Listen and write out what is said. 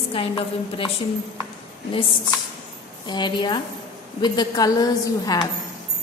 Kind of impressionist area with the colors you have.